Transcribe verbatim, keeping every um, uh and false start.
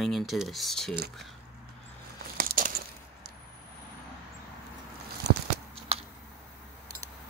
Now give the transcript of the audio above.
Into this tube.